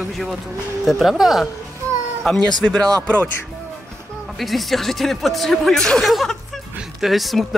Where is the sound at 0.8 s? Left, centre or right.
Centre.